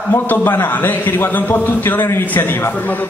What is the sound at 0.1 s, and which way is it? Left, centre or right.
A man's voice, left.